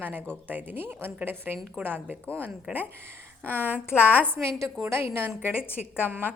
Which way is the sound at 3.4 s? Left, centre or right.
Left.